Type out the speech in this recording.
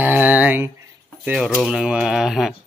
Ito yung room ng mga